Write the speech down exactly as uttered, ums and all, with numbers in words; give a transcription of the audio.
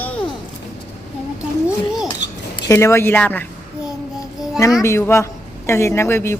เดี๋ยวมากันนี่นี่ เห็นเลยว่ายีราฟนะ เย็นเย็น น้ำบิวบ่เจ้าเห็นน้ำเอยบิว.